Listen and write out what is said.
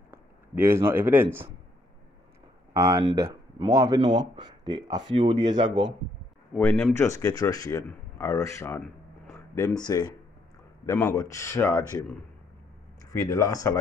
There is no evidence. And more of you know, a few days ago, when them just get Rushane or Rushawn, them say them are going to charge him for the last.